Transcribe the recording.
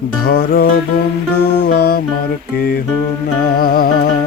ধর বন্ধু আমার কেহ নাই।